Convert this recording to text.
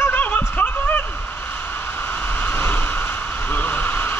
Don't know what's coming!